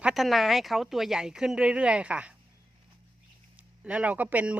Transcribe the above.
พัฒนาให้เขาตัวใหญ่ขึ้นเรื่อยๆค่ะ แล้วเราก็เป็น